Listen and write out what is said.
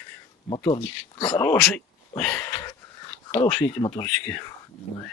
Мотор хороший. Хорошие эти моторчики. Не знаю.